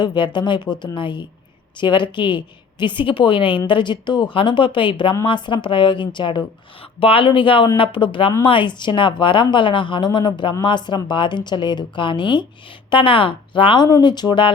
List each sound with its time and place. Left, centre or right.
0.0 s a woman's voice: left
12.9 s a woman's voice: left